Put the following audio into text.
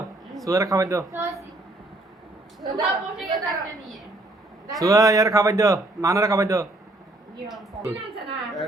Sour খাবাই দাও। সুয়া ইয়ার খাবাই দাও, নানার খাবাই দাও। না।